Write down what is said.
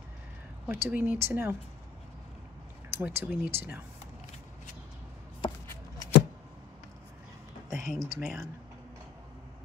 What do we need to know? What do we need to know? The Hanged Man.